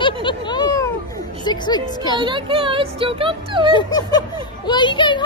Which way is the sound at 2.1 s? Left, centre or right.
Centre.